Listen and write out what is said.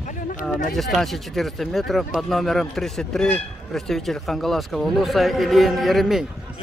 На дистанции 400 метров под номером 33 представитель Хангаласского улуса Ильин Еремей.